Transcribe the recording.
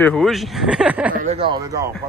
Ferrugem. É, legal, legal.